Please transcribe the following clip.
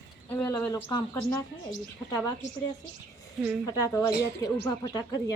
વહેલો વહેલો કામ કરી નાખી. હજી ફટા બાકી પડ્યા છે. ફટા તો હજી અત્યારે ઊભા ફટા કરી.